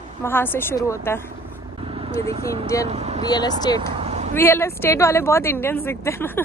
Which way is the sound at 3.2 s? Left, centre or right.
Centre.